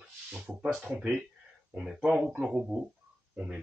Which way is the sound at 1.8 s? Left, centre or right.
Centre.